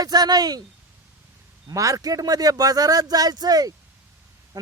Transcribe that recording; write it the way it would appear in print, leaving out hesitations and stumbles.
नाही, मार्केटमध्ये बाजारात जायचंय.